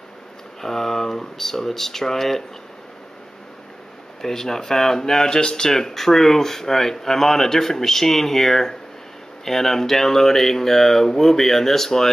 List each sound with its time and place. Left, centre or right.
0.6 s speech: centre
4.2 s speech: centre